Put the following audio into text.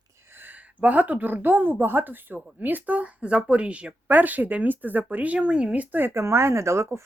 Багато дурдому, багато всього. Місто Запоріжжя. Перший йде місто Запоріжжя мені місто, яке має недалеко.